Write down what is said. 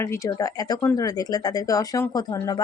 ভিডিওটা এতক্ষণ ধরে দেখলে তাদেরকে অসংখ্য ধন্যবাদ।